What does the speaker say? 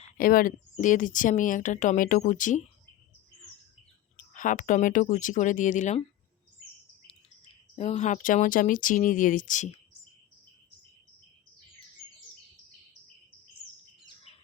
এবার দিয়ে দিচ্ছি আমি একটা টমেটো কুচি, হাফ টমেটো কুচি করে দিয়ে দিলাম এবং হাফ চামচ আমি চিনি দিয়ে দিচ্ছি।